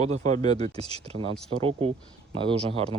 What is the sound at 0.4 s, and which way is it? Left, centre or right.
Speech, centre.